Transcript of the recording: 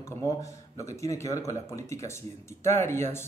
Como lo que tiene que ver con las políticas identitarias.